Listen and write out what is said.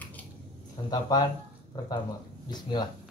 Santapan pertama. Bismillah.